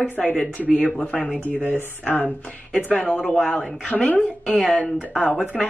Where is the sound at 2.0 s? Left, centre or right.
Left.